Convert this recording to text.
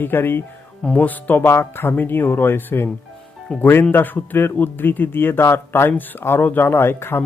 উত্তরাধিকারী মোজতবা খামেনিও রয়েছেন। গোয়েন্দা সূত্রের উদ্ধৃতি দিয়ে the Times আরও জানায়,